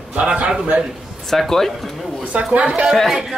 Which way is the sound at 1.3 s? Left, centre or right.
Centre.